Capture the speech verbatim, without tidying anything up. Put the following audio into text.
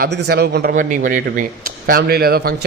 அதுக்கு செலவு பண்ணுற மாதிரி நீங்கள் பண்ணிட்டு இருப்பீங்க. ஃபேமிலியில் ஏதோ ஃபங்க்ஷன்.